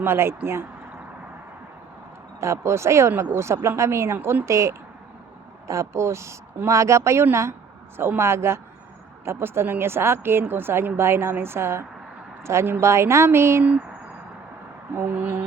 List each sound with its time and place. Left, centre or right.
0.0 s speech: right
2.4 s speech: right
14.9 s a sound: centre